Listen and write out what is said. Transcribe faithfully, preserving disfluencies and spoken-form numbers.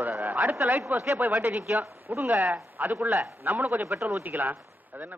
அடுத்த லைட் போஸ்ட்லயே போய் வண்டி நிக்கும். கொடுங்க, அதுக்குள்ள நம்மளும் கொஞ்சம் பெட்ரோல் ஊத்திக்கலாம். அது என்ன?